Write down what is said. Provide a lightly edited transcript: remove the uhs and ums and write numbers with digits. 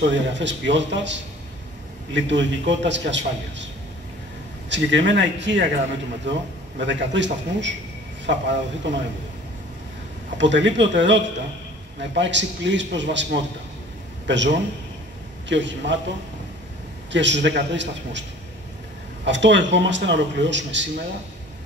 Προδιαγραφές ποιότητας, λειτουργικότητας και ασφάλειας. Συγκεκριμένα, η κύρια γραμμή του μετρό, με 13 σταθμούς, θα παραδοθεί τον Νοέμβριο. Αποτελεί προτεραιότητα να υπάρξει πλήρης προσβασιμότητα πεζών και οχημάτων και στους 13 σταθμούς του. Αυτό ερχόμαστε να ολοκληρώσουμε σήμερα.